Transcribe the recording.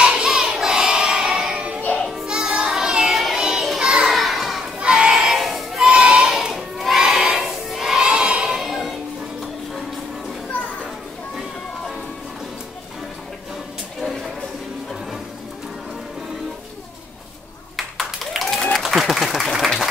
Anywhere. So here we come, first grade, first grade.